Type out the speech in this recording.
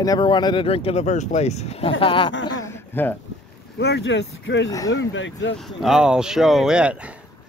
I never wanted to drink in the first place. We're just crazy loon bags up. I'll show it.